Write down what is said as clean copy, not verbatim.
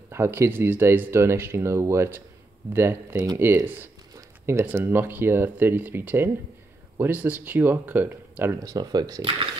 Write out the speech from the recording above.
How kids these days don't actually know what that thing is. I think that's a Nokia 3310. What is this QR code? I don't know, it's not focusing.